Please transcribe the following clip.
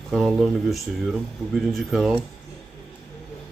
Kanallarını gösteriyorum. Bu birinci kanal.